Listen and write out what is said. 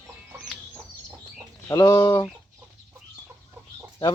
Hello.